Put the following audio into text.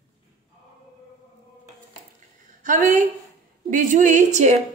હવે બીજું એ છે.